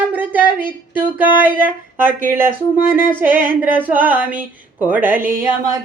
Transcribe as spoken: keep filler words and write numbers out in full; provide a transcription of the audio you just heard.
ಅಮೃತವಿತ್ತು ಕಾಯ್ದ ಅಖಿಲ ಸುಮನಸೇಂದ್ರ ಸ್ವಾಮಿ ಕೊಡಲಿಯ.